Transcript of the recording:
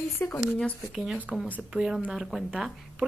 Hice con niños pequeños, como se pudieron dar cuenta, porque